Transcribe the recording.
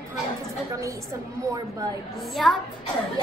Because we're gonna eat some more bugs. Yup.